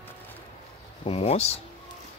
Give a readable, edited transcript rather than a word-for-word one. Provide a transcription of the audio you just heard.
Frumos.